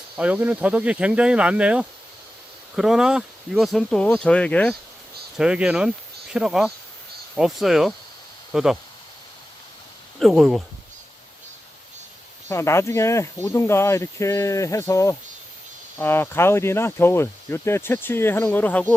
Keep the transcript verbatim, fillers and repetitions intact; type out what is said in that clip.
아, 여기는 더덕이 굉장히 많네요. 그러나 이것은 또 저에게, 저에게는 필요가 없어요. 더덕. 요거, 요거. 자, 나중에 오든가 이렇게 해서, 아, 가을이나 겨울 요때 채취하는 거로 하고.